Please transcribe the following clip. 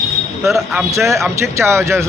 तर आमचे एक.